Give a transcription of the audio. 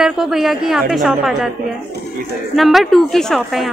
को भैया की यहाँ पे शॉप आ जाती है। नंबर 2 की शॉप है यहाँ।